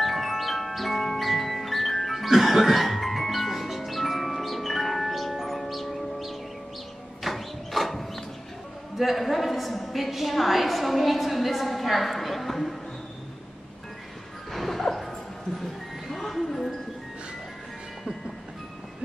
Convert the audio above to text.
The rabbit is a bit shy, so we need to listen carefully.